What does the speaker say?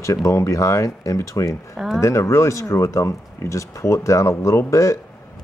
Boom, behind, in between. And then to really screw with them, you just pull it down a little bit.